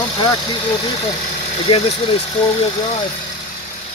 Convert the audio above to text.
Compact, neat little vehicle. Again, this one is four-wheel drive.